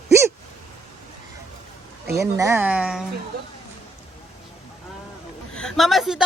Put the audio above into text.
Ayan na. Mama Sita.